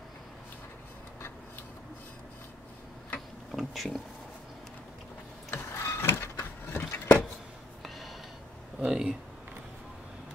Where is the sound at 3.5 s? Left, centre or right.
Centre.